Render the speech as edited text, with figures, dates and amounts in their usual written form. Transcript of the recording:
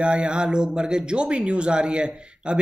यहाँ लोग मर गए, जो भी न्यूज़ आ रही है। अब।